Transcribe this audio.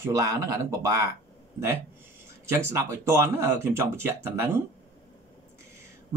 ហ្នឹង អាហ្នឹងពិបាកណា។ អញ្ចឹងស្ដាប់ឲ្យទាន់ ខ្ញុំចង់បញ្ជាក់តំណឹង។